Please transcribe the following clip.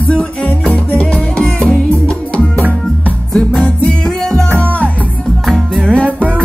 Do anything to materialize their every.